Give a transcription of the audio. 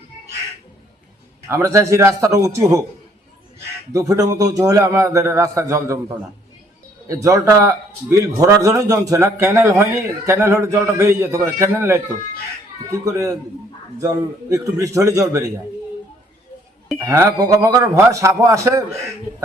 আমরা চাইছি রাস্তাটা উঁচু হোক, 2 ফুটের মতো উঁচু হলে আমাদের রাস্তায় জল জমতো না। এই জলটা বিল ভরার জন্যই জমছে না, ক্যানেল হয়নি। ক্যানেল হলে জলটা বেরিয়ে যেত, ক্যানেল নেই তো কী করে জল, একটু বৃষ্টি হলে জল বেরিয়ে যায়। হ্যাঁ, পোকামাকড়ের ভয়, সাপও আসে।